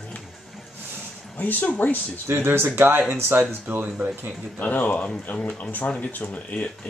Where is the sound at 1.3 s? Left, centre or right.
Left.